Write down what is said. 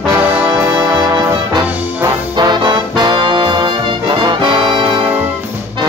(no speech)